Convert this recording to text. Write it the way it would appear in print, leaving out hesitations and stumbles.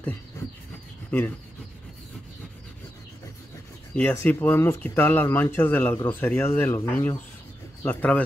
Miren. Y así podemos quitar las manchas de las groserías de los niños, las travesuras.